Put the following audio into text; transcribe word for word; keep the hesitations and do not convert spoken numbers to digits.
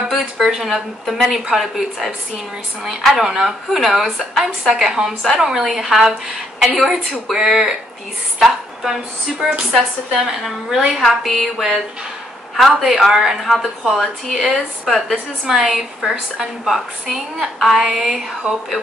Boots version of the many Prada boots I've seen recently. I don't know. Who knows? I'm stuck at home, so I don't really have anywhere to wear these stuff. But I'm super obsessed with them and I'm really happy with how they are and how the quality is. But this is my first unboxing. I hope it